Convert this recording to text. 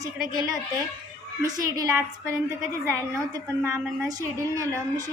इकडे गेले होते. मी शिर्डीला आजपर्यंत कधी जायला नव्हते, पण मामांना मला शिर्डीला नेलं. मी.